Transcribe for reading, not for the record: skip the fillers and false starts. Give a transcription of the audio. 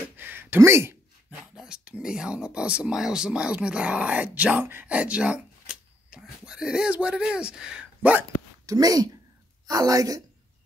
To me, now that's to me. I don't know about somebody else. Somebody else may be like, oh, that junk, that junk. What it is, what it is. But to me, I like it.